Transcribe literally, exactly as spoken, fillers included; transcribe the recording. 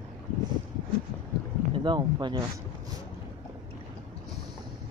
И да, он понес.